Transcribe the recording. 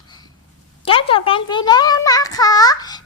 ก็จบกันไปแล้วนะคะ